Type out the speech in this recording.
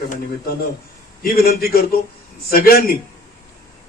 निमित्तानं ही विनंती करतो सगळ्यांनी.